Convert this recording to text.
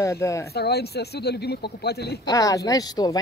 Да. Стараемся, все для любимых покупателей. А, знаешь что,